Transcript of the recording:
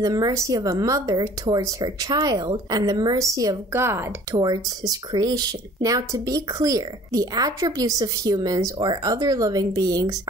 The mercy of a mother towards her child, and the mercy of God towards his creation. Now, to be clear, the attributes of humans or other living beings